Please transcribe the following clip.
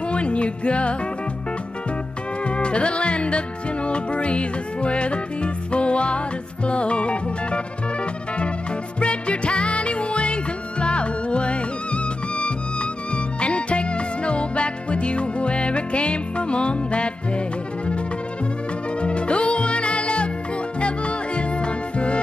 When you go to the land of gentle breezes where the peaceful waters flow, spread your tiny wings and fly away, and take the snow back with you where it came from on that day. The one I love forever is untrue.